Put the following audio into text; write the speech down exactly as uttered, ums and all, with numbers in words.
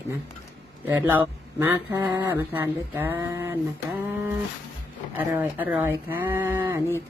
นะ เดี๋ยวเรามาค่ะมาทานด้วยกันนะคะ อร่อยอร่อยค่ะนี่